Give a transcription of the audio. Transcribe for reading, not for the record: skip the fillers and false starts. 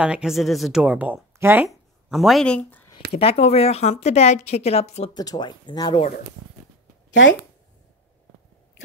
On it because it is adorable. Okay? I'm waiting. Get back over here, hump the bed, kick it up, flip the toy in that order. Okay?